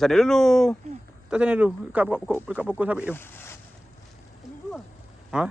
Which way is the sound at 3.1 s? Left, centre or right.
Centre.